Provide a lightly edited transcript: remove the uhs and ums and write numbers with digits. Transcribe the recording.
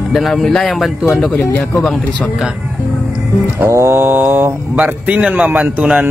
Dan alhamdulillah yang bantu ando ka Jogja ko Bang Tri Suaka. Oh, berarti nan mambantu nan